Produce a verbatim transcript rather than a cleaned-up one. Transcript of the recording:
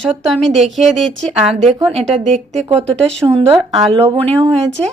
সত্ত্বেও আমি দেখিয়ে দিচ্ছি। আর দেখুন, এটা দেখতে কতটা সুন্দর আর লোভনীয় হয়েছে।